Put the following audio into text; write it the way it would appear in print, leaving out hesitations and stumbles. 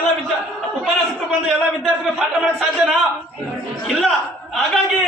ಎಲ್ಲ ಉಪನ್ಯಾಸಕರು ಬಂದು ಎಲ್ಲ ವಿದ್ಯಾರ್ಥಿಗಳು ಪಾಠ ಮಾಡಕ್ ಸಾಧ್ಯನಾ? ಇಲ್ಲ. ಹಾಗಾಗಿ.